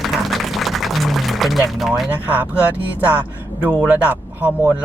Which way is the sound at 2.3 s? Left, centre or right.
Right.